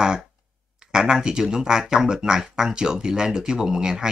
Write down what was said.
Khả năng thị trường chúng ta trong đợt này tăng trưởng thì lên được cái vùng 1.200.